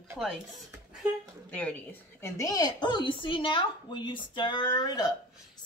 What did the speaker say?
Place. There it is. And then, oh, you see now when you stir it up.